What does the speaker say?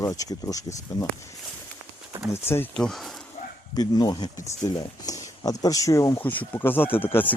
Рачки трошки спина не цей, то під ноги підстеляє. А тепер що я вам хочу показати, така